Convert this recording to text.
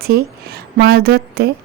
মাছ ধরতে।